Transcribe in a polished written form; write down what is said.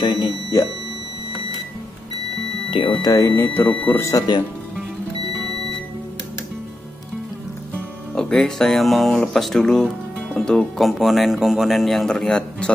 Ini ya, dioda ini terukur short ya. Oke, saya mau lepas dulu untuk komponen-komponen yang terlihat short.